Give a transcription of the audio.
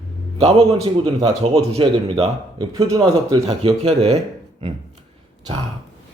까먹은 친구들은 다 적어 두셔야 됩니다. 표준화석들 다 기억해야 돼. 자.